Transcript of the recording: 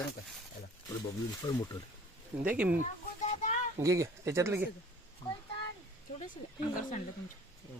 अरे बाबू, फार मोठं. दे की, घे घे, त्याच्यातलं घे. थोडंसं अंगावर सांडलं तुमच्या.